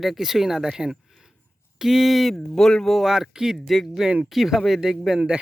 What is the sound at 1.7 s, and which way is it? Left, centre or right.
Speech, centre.